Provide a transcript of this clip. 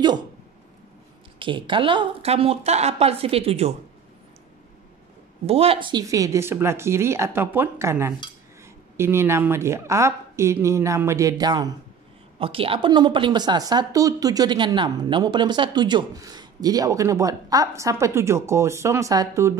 7. Okey, kalau kamu tak hafal sifir 7, buat sifir di sebelah kiri ataupun kanan. Ini nama dia up, ini nama dia down. Okey, apa nombor paling besar? 1, 7 dengan 6. Nombor paling besar 7. Jadi awak kena buat up sampai 7. 0, 1,